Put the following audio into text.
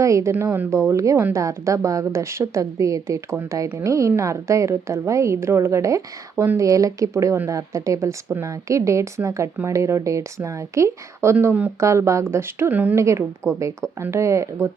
ಇದನ್ನು ಒಂದು ಬೌಲ್ಗೆ ಒಂದು ಅರ್ಧ ಭಾಗದಷ್ಟು ತೆಗ್ದು ಎತ್ತಿಟ್ಕೊತಾ ಇದ್ದೀನಿ. ಇನ್ನು ಅರ್ಧ ಇರುತ್ತಲ್ವ, ಇದರೊಳಗಡೆ ಒಂದು ಏಲಕ್ಕಿ ಪುಡಿ ಒಂದು ಅರ್ಧ ಟೇಬಲ್ ಸ್ಪೂನ್ ಹಾಕಿ, ಡೇಟ್ಸ್ನ ಕಟ್ ಮಾಡಿರೋ ಡೇಟ್ಸ್ನ ಹಾಕಿ ಒಂದು ಮುಕ್ಕಾಲು ಭಾಗದಷ್ಟು ನುಣ್ಣಗೆ ರುಬ್ಕೋಬೇಕು. ಅಂದರೆ.